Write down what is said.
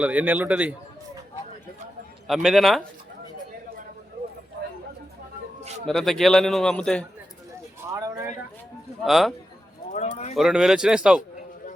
ఎన్ని నెలలు ఉంటుంది? అమ్మేదేనా? మరి ఎంత గేలని నువ్వు అమ్మితే? ఓ 2000 వచ్చినా ఇస్తావు.